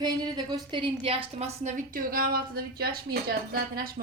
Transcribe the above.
Peyniri de göstereyim diye açtım. Aslında videoyu kahvaltıda video açmayacağım. Zaten açmadım.